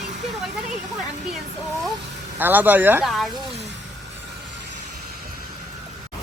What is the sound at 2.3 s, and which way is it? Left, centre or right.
Speech, centre.